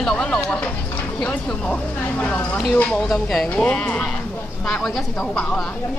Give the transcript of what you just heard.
露一露啊，跳一跳舞，露啊！跳舞咁勁。但係我而家食到好飽啦。